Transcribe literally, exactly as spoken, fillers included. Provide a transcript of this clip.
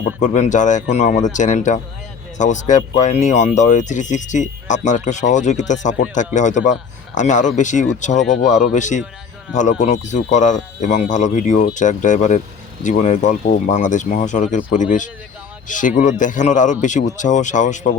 Support করবেন। যারা এখনও আমাদের চ্যানেলটা সাবস্ক্রাইব করেননি, on the way three sixty, আপনার একটা সহযোগিতা সাপোর্ট থাকলে হয়তোবা আমি আরও বেশি উৎসাহ পাবো, আরও বেশি ভালো কোনো কিছু করার এবং ভালো ভিডিও, ট্রাক ড্রাইভারের জীবনের গল্প, বাংলাদেশ মহাসড়কের পরিবেশ, সেগুলো দেখানোর আরও বেশি উৎসাহ সাহস পাবো।